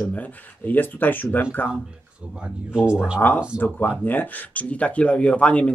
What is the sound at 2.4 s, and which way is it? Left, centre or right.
Speech, right.